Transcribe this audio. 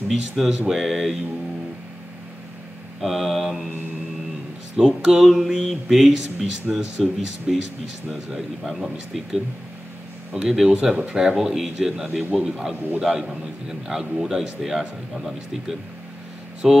Business where you locally based business, service based business, right? If I'm not mistaken. Okay, they also have a travel agent. They work with Agoda, if I'm not mistaken. Agoda is theirs, if I'm not mistaken. So.